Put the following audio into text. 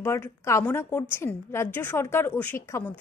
কামনা করছেন রাজ্য সরকার ও শিক্ষামন্ত্রী।